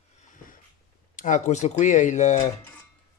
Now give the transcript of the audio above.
Ah, questo qui è il